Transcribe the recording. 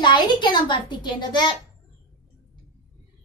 ആയിരിക്കണം വർത്തിക്കേണ്ടത്.